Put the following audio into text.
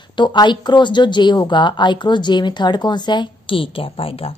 तो आई क्रॉस जो जे होगा, आई क्रॉस जे में थर्ड कौन सा है, के कैप आएगा।